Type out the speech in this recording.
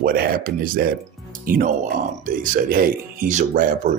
What happened is that, you know, they said, hey, he's a rapper.